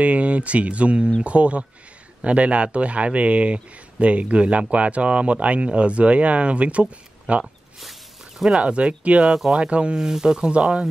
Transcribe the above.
Chỉ dùng khô thôi. Đây là tôi hái về để gửi làm quà cho một anh ở dưới Vĩnh Phúc. Đó. Không biết là ở dưới kia có hay không tôi không rõ.